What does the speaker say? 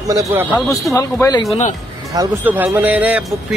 মানে পুৰা ভাল বস্তু ভাল ক'বই লাগিব না। ভাল বস্তু ভাল মানে এনে।